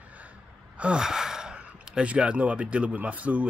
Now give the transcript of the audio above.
As you guys know, I've been dealing with my flu.